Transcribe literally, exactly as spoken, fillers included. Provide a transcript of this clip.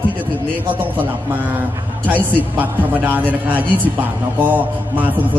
ที่จะถึงนี้ก็ต้องสลับมาใช้สิทธิ์บัตรธรรมดาในราคา ยี่สิบ บาทแล้วก็มาสนุก